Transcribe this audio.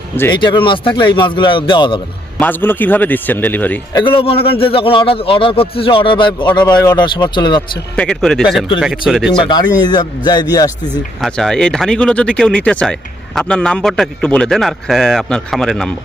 এই টাইপের মাছ থাকলে এই মাছগুলো দেওয়া যাবে না। মাছগুলো কিভাবে দিচ্ছেন ডেলিভারি? এগুলো মনে করেন যে যখন অর্ডার করতেছে, order by order সবার চলে যাচ্ছে। প্যাকেট করে দিচ্ছেন, প্যাকেট করে দিচ্ছি, কিংবা গাড়ি নিয়ে যায় দিয়ে আসতেছি। আচ্ছা, এই ধানিগুলো যদি কেউ নিতে চায় আপনার নাম্বারটা একটু বলে দেন আর আপনার খামারের নাম্বার।